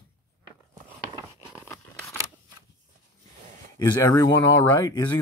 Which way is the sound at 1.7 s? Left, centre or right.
Centre.